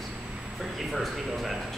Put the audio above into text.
First he goes out to